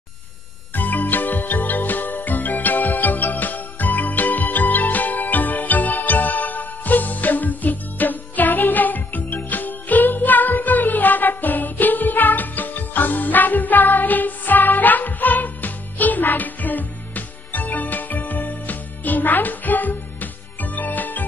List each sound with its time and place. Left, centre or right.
0.7 s music: left